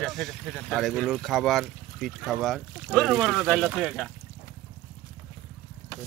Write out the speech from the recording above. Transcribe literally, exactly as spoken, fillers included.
আর এগুলোর খাবার ফিট খাবার।